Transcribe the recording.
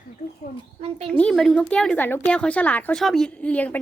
ทุกคน มันเป็น นี่มาดูนกแก้วดีกว่านกแก้วเขาฉลาดเขาชอบเรียงเป็น